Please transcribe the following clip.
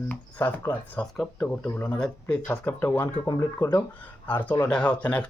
সাবস্ক্রাইবটা করতে বলো না গাইস, প্লিজ সাবস্ক্রাইবটা 1K complete করে দাও। আর চলো, দেখা হচ্ছে নেক্সট।